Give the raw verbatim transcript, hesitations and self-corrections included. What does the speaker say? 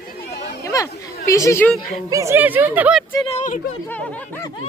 এমা, পিসি শুন, পিসি আর শুনতে পাচ্ছে না আমার কথা।